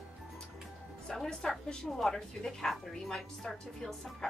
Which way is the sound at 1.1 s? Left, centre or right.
Centre.